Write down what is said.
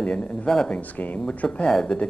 Enveloping scheme which repaired the